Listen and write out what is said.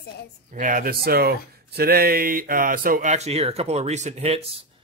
Yeah, so today, so actually here, a couple of recent hits.